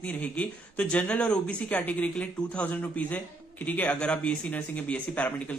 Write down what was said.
रहेगी। तो जनरल और ओबीसी कैटेगरी के लिए 2000 रुपीज है, ठीक है, अगर आप बीएससी नर्सिंग या बीएससी पैरामेडिकल।